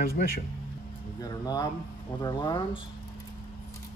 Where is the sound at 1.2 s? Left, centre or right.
Centre.